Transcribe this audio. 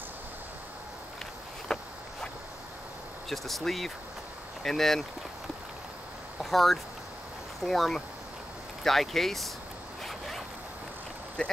Just a sleeve, and then a hard form die case. The